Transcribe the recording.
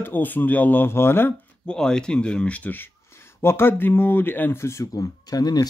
Olsun diye Allah-u Teala bu ayeti indirmiştir. Ve kaddimu li enfusikum. Kendi